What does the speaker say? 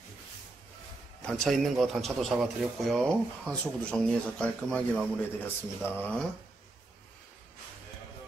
단차 있는 거 단차도 잡아드렸고요. 하수구도 정리해서 깔끔하게 마무리해드렸습니다.